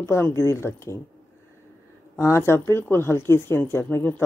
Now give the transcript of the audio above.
ऊपर हम ग्रिल रखेंगे। आँच आप बिल्कुल हल्की इसके नीचे रखना, क्यों।